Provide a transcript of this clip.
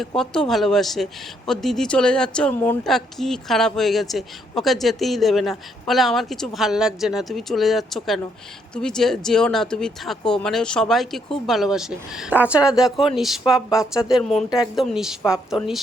কত ভালোবাসে। ওর দিদি চলে যাচ্ছে, ওর মনটা কি খারাপ হয়ে গেছে, ওকে যেতেই দেবে না। বলে আমার কিছু ভাল লাগছে না, তুমি চলে যাচ্ছ কেন, তুমি যেও না, তুমি থাকো। মানে সবাইকে খুব ভালোবাসে। তাছাড়া দেখো নিষ্পাপ বাচ্চাদের মনটা একদম নিষ্পাপ, তো।